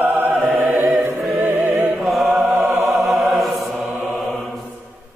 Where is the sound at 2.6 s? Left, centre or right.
Right.